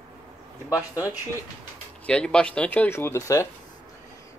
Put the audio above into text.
De bastante ajuda, certo?